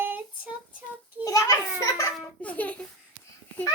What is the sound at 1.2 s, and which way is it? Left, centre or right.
Children playing, left.